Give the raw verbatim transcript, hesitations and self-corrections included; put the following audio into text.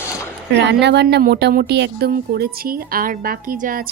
রান্না বান্না মোটামুটি একদম করেছি, আর বাকি যা আছে।